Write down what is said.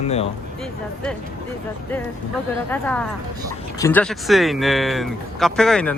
네요. 디저트, 디저트 먹으러 가자. 긴자식스에 있는 카페가 있는데.